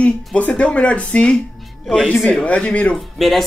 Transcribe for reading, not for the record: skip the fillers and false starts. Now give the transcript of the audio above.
Você deu o melhor de si. Eu admiro, eu admiro. Merece.